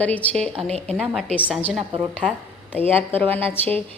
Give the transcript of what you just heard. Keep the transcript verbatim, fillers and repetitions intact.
કરી છે અને એના માટે સાંજના પરોઠા તૈયાર કરવાના છે.